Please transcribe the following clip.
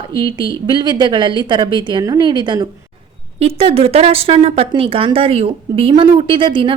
ಈಟಿ, ಬಿಲ್ವಿದ್ಯೆಗಳಲ್ಲಿ ತರಬೇತಿಯನ್ನು ನೀಡಿದನು. ಇತ್ತ ಧೃತರಾಷ್ಟ್ರನ ಪತ್ನಿ ಗಾಂಧಾರಿಯು ಭೀಮನು ಹುಟ್ಟಿದ ದಿನ.